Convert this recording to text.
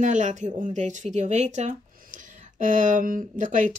Laat hier onder deze video weten. Dan kan je